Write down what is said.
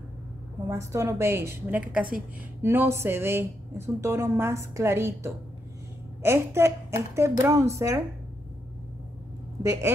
Como más tono beige. Mira que casi no se ve. Es un tono más clarito. Este bronzer de